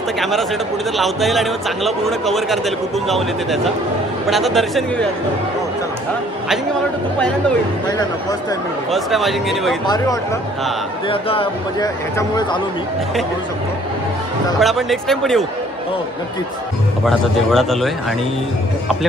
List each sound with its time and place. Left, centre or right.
0.2 s a man's voice: centre
8.9 s a man's voice: centre
9.8 s speech: centre
14.6 s a man's voice: centre
17.0 s a man's voice: centre